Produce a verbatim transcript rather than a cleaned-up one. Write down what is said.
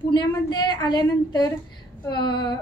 पुण्यामध्ये आल्यानंतर.